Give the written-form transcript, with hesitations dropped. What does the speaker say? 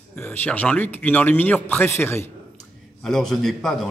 Cher Jean-Luc, une enluminure préférée? Alors je n'ai pas.